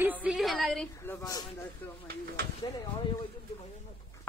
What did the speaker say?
Sí, el agri. Lo van a mandar todo marido. Dele, ahora yo voy de último.